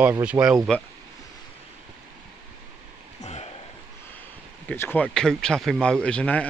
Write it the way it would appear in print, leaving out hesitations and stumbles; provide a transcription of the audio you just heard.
As well, but it gets quite cooped up in motors and that,